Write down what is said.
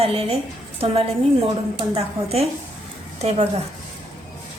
झालेले तुम्हाला मी मोडून पण दाखवते. ते बघा.